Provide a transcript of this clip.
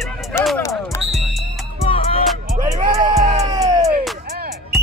Ready, ready!